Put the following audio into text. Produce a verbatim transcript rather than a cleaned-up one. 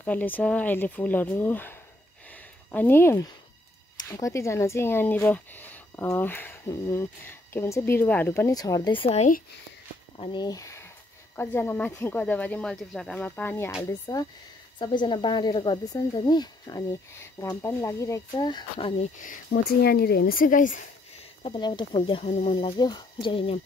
प्रकारले छ अहिले फुलहरू। अनि कतिजना चाहिँ यहाँनिर के भन्छ बिरुवाहरू पनि छर्दैछ है। अनि कतिजना माथि गोदावरी मल्टिफ्लोरामा पानी हाल्दैछ, सबैजना बाँडेर गर्दैछ नि त नि। अनि घाम पनि लागिरहेको छ। अनि म चाहिँ यहाँनिर हेर्नुहोस् है गाइस, तपाईँलाई एउटा फुल देखाउनु मन लाग्यो, जेरेनियम।